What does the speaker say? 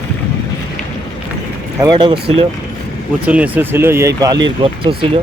খাবারটা ছিল, উঁচু নিচু ছিল, এই বালির গর্ত ছিল।